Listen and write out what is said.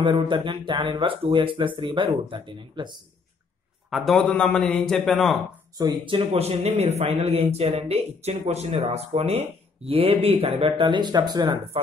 By root 39 tan inverse 2x plus 3 by root 39 plus. అర్థమవుతుందమ్మా నేను ఏం చెప్పానో? సో ఇచ్చిన క్వశ్చన్ని మీరు ఫైనల్గా ఏం చేయాలండి, ఇచ్చిన క్వశ్చన్ని రాసుకొని ఏబి కనిపెట్టాలి. స్టెప్స్ వినండి.